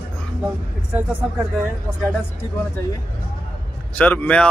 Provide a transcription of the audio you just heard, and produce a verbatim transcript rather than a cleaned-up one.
मतलब एक्सरसाइज तो सब करते हैं, बस गाइडेंस ठीक होना चाहिए। सर मैं।